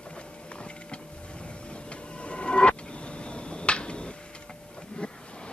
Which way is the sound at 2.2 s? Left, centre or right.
Left.